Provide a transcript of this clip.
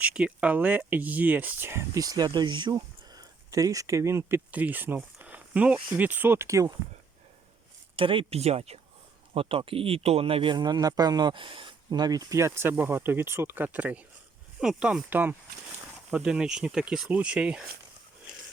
Але єсть. Після дощу трішки він підтріснув. Ну, відсотків 3-5. Отак. І то, напевно, навіть 5 це багато, відсотка 3. Ну, там одиничні такі случаї.